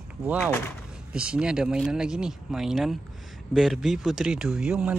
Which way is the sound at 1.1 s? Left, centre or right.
Centre.